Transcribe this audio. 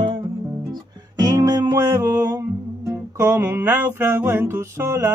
Y me muevo como un náufrago en tus olas.